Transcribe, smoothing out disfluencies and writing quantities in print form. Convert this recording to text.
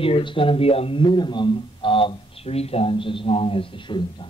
It's going to be a minimum of 3 times as long as the shooting time.